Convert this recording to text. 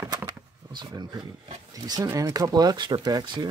Those have been pretty decent. And a couple extra packs here.